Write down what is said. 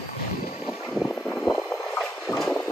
(no speech)